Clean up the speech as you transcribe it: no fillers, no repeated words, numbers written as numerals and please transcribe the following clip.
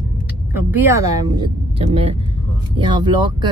अब भी याद आया मुझे जब मैं यहाँ व्लॉग कर।